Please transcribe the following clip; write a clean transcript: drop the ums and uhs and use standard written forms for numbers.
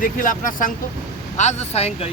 देखील आपणास सांगतो, आज सायंकाळी.